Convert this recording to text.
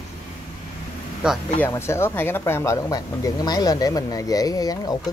Rồi bây giờ mình sẽ ốp hai cái nắp ram lại đúng không các bạn? Mình dựng cái máy lên để mình dễ gắn ổ cứng.